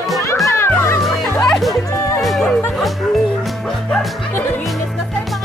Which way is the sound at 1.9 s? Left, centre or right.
Left.